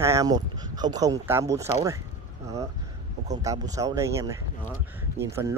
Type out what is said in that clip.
2A1 00846 này. Đó, 00846 đây anh em này. Đó, nhìn phần.